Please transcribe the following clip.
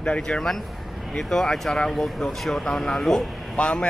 Dari Jerman, itu acara World Dog Show tahun lalu. Pamer.